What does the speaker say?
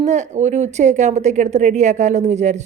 ഇന്ന് ഒരു ഉച്ചയൊക്കെ ആകുമ്പോഴത്തേക്ക് എടുത്ത് റെഡിയാക്കാമല്ലോ എന്ന് വിചാരിച്ചു.